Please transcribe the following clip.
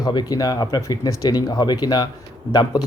হবে কি না, আপনার ফিটনেস ট্রেনিং হবে কি না, দাম্পত্য।